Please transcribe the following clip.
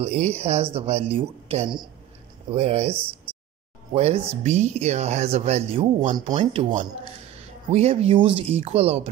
A has the value 10, whereas B has a value 1.1. We have used equal operator.